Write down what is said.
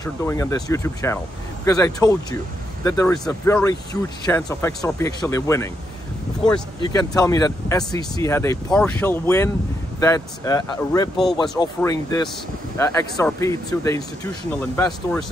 You're doing on this YouTube channel, because I told you that there is a very huge chance of XRP actually winning. Of course, you can tell me that SEC had a partial win, that Ripple was offering this XRP to the institutional investors.